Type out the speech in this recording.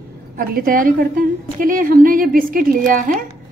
अगली तैयारी करते हैं। इसके लिए हमने ये बिस्किट लिया है।